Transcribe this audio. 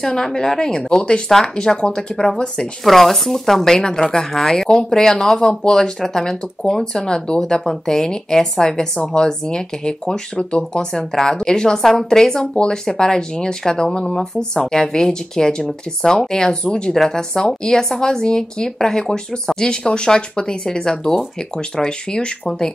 Melhor ainda. Vou testar e já conto aqui pra vocês. Próximo, também na Droga Raia, comprei a nova ampola de tratamento condicionador da Pantene, essa é a versão rosinha, que é reconstrutor concentrado. Eles lançaram três ampolas separadinhas, cada uma numa função. Tem a verde, que é de nutrição, tem a azul de hidratação e essa rosinha aqui para reconstrução. Diz que é um shot potencializador, reconstrói os fios, contém